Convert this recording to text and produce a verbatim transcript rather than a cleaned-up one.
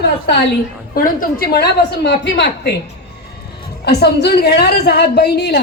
वाजता आली म्हणून तुमची मनापासून माफी मागते. समजून घेणारच आहात बहिणीला.